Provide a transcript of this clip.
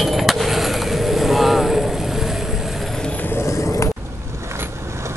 Wow.